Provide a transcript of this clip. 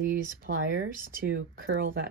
These pliers to curl that